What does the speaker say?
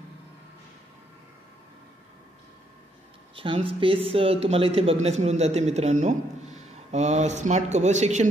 छान स्पेस तुम्हाला इथे बघण्यास मिळून जाते मित्रांनो. Smart cover section.